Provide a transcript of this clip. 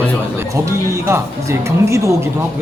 맞아. 거기가 이제 경기도기도 하고요.